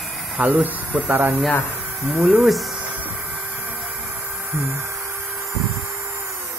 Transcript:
Halus putarannya, mulus.